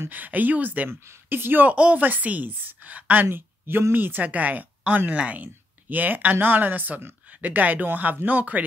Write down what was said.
I use them. If you're overseas and you meet a guy online, yeah, and all of a sudden the guy don't have no credit.